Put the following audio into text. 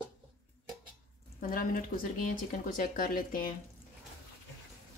15 minute गुजर गए हैं, चिकन को चेक कर लेते हैं।